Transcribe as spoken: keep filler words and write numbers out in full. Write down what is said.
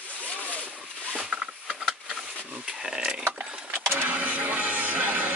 Okay.